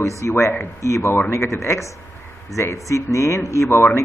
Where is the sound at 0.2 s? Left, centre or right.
Left.